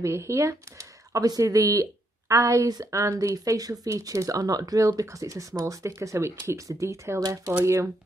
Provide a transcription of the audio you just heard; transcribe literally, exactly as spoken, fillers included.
Here. Obviously the eyes and the facial features are not drilled because it's a small sticker, so it keeps the detail there for you.